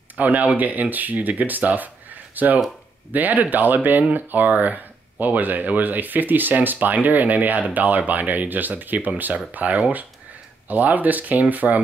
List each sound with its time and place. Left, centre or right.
0.1 s speech: right